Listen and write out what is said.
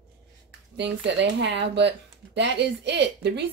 Things that they have, but that is it. The reason